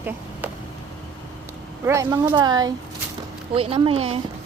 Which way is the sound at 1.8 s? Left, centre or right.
Centre.